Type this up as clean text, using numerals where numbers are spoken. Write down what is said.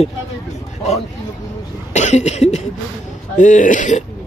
Pohon.